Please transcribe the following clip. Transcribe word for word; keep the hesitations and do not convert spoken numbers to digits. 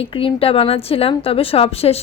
ক্রিমটা বানাচ্ছিলাম। তবে সব শেষে।